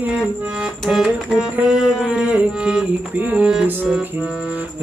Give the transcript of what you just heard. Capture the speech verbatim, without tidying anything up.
फिर उठे विरह की पीड़ सखी।